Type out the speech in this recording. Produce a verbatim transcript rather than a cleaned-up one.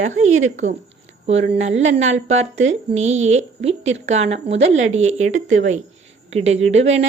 இருக்கும். ஒரு நல்ல நாள் பார்த்து நீயே வீட்டிற்கான முதல் அடியை எடுத்து வை. கிடுகிடுவென.